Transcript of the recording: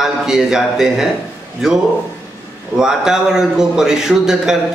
किए जाते हैं जो वातावरण को परिशुद्ध करते।